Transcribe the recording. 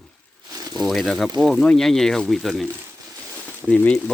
โอ้ เห็นแล้วครับ โอ้ หน่วยใหญ่ๆ ครับ มีต้นนี้ นี่มี